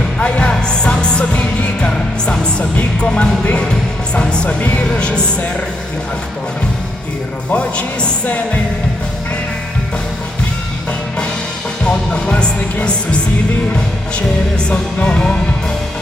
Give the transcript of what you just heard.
А я сам собі лікар, сам собі командир, сам собі режисер і актор, і робочі сцени. Однокласники, сусіди через одного.